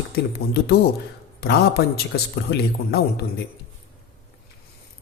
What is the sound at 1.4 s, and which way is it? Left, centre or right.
A man's voice, left.